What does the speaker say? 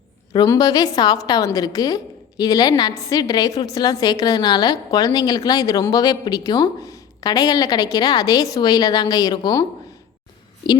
ரொம்பவே சாஃப்டாக வந்திருக்கு. இதில் நட்ஸு, ட்ரை ஃப்ரூட்ஸ்லாம் சேர்க்குறதுனால குழந்தைங்களுக்குலாம் இது ரொம்பவே பிடிக்கும். கடைகளில் கிடைக்கிற அதே சுவையில் தாங்க இருக்கும்.